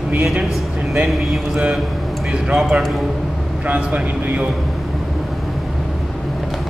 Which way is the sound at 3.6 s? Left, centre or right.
Right.